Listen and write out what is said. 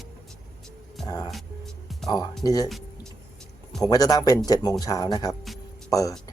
อ๋อ นี่ผมก็จะตั้งเป็น7โมงเช้านะครับ เปิด